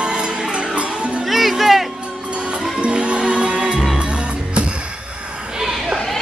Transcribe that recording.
Jesus!